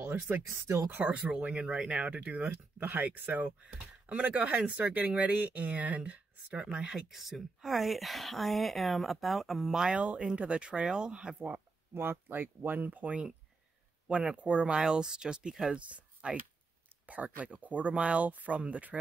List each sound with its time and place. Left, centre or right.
0.0 s a sound: right
0.8 s speech: right
1.1 s speech: right
6.6 s speech: centre
7.1 s speech: centre
9.9 s speech: right
11.3 s speech: right
11.9 s speech: right; by 15.7 s centre
15.7 s speech: right